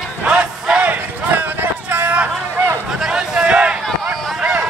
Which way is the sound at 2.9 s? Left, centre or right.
Centre.